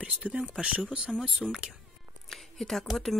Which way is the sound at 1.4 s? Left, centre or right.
Left.